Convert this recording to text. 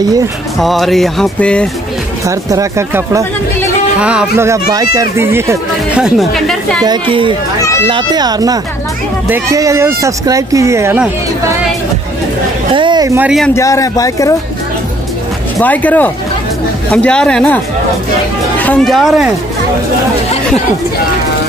ये और यहाँ पे हर तरह का कपड़ा। हाँ आप लोग अब बाय कर दीजिए, है ना, क्या कि लाते यार ना, देखिएगा जरूर, सब्सक्राइब कीजिएगा ना। ए मरियम जा रहे हैं, बाय करो, बाय करो, हम जा रहे हैं ना, हम जा रहे हैं।